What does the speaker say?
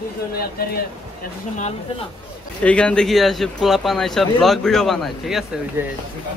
এইখানে দেখি আসে পোলাপান এসব ব্লগ ভিডিও বানায়, ঠিক আছে? ওই যে।